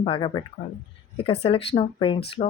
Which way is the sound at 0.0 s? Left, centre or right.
Centre.